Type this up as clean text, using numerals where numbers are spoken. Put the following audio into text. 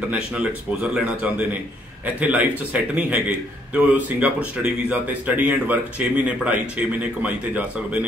انٹرنیشنل ایکسپوژر لینا چاہندے نیں، ایتھے لائف چ سیٹ نہیں ہیگے، تے اوہ Singapore study visa تے study and work, 6 مہینے پڑھائی، 6 مہینے کمائی تے جا سکدے نیں۔